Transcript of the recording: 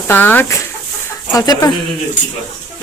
Tak. Hlate pa.